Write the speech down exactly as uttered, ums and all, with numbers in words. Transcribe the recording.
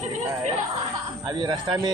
अभी रास्ता में।